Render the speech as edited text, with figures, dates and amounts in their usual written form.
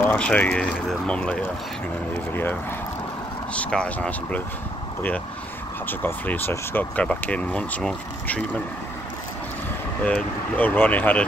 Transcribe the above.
I'll show you the mum later in the new video. Sky's nice and blue. But yeah, Patrick got fleas, so she's got to go back in once a month for treatment. Little Ronnie had a